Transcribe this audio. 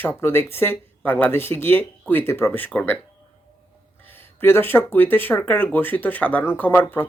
স্বপ্ন দেখছে বাংলাদেশে গিয়ে কুয়েতে প্রবেশ করবেন। প্রিয় দর্শক, কুয়েতের সরকারের ঘোষিত সাধারণ ক্ষমার।